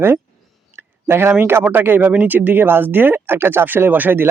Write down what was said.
দেখেন আমি কাপড়টাকে এইভাবে নিচের দিকে ভাঁজ দিয়ে একটা চাপ সেলাই বসাই দিলাম।